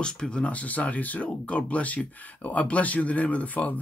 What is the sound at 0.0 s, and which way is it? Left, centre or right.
Speech, centre.